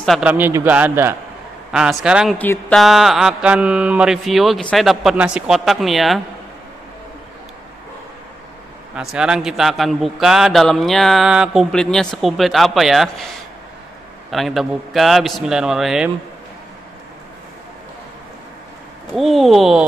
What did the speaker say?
Instagramnya juga ada. Nah, sekarang kita akan mereview. Saya dapat nasi kotak nih ya. Nah, sekarang kita akan buka dalamnya, komplitnya sekumplit apa ya. Sekarang kita buka, bismillahirrahmanirrahim.